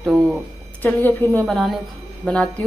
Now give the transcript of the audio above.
तो चलिए फिर मैं बनाती हूँ।